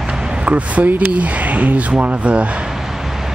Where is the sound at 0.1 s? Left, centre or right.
Centre.